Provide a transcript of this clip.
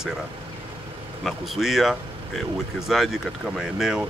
Sera na kuzuia uwekezaji katika maeneo.